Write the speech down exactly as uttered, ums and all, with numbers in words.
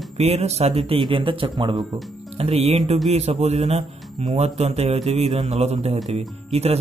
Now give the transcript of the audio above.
Peer ಸಾಧ್ಯತೆ ಇದೆ ಅಂತ ಚೆಕ್ ಮಾಡಬೇಕು. ಅಂದರೆ A into B suppose ಇದನ್ನು ಮೂವತ್ತು ಅಂತ ಹೇಳ್ತೀವಿ, ಇದನ್ನು ನಲವತ್ತು ಅಂತ ಹೇಳ್ತೀವಿ. ಈ ಥರ.